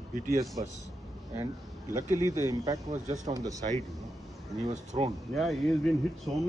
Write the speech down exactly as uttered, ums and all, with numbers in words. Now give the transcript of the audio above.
B T S bus, and luckily the impact was just on the side, you know, and he was thrown. Yeah, he has been hit so many.